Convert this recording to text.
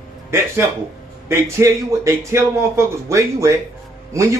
That simple. They tell you what, they tell the motherfuckers where you at, when you.